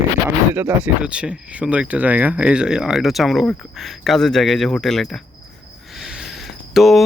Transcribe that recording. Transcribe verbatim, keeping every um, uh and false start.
আমি যেটাতে আছি এটা হচ্ছে সুন্দর একটা জায়গা। এই যে এটা হচ্ছে আমার কাজের জায়গা, এই যে হোটেল এটা। তো।